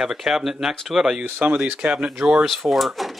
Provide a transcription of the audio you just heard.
Have a cabinet next to it. I use some of these cabinet drawers for